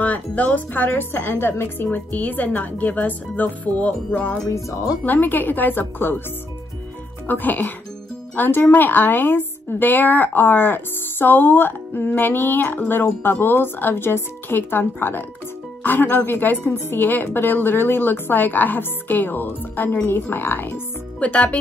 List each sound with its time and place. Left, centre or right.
0.0 s speech: left
4.5 s speech: left
5.0 s a woman's voice: left
7.2 s a woman's voice: left
21.2 s speech: left